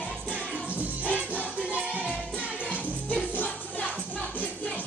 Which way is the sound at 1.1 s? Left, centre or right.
Right.